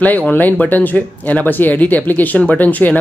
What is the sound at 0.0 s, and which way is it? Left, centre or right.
Speech, left.